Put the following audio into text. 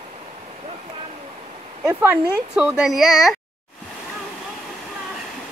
If I need to, then yeah.